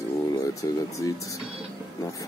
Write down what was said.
So Leute, das sieht nach